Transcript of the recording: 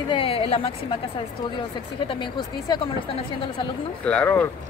De la máxima casa de estudios, ¿se exige también justicia como lo están haciendo los alumnos? Claro.